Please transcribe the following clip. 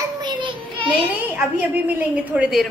नहीं नहीं, अभी अभी मिलेंगे थोड़ी देर।